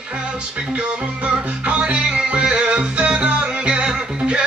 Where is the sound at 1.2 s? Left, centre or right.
Right.